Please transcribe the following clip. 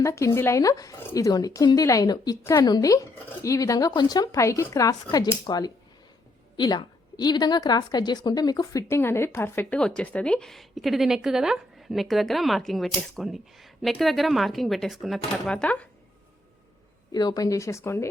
కింది లైన్ ఇదిగోండి, కింది లైన్ ఇక్కడ నుండి ఈ విధంగా కొంచెం పైకి క్రాస్ కట్ చేసుకోవాలి. ఇలా ఈ విధంగా క్రాస్ కట్ చేసుకుంటే మీకు ఫిట్టింగ్ అనేది పర్ఫెక్ట్గా వచ్చేస్తుంది. ఇక్కడ ఇది నెక్ కదా, నెక్ దగ్గర మార్కింగ్ పెట్టేసుకోండి. నెక్ దగ్గర మార్కింగ్ పెట్టేసుకున్న తర్వాత ఇది ఓపెన్ చేసేసుకోండి.